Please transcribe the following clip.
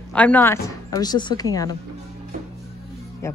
I'm not. I was just looking at him. Yeah.